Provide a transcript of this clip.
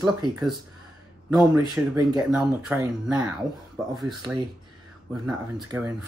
Lucky, because normally should have been getting on the train now, but obviously with not having to go in.